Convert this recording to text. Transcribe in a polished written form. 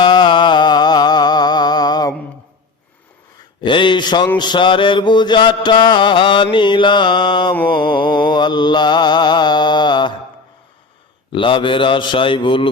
এই সংসারের বোঝাটা নিলাম আল্লাহ, লাভের আশায় ভুল।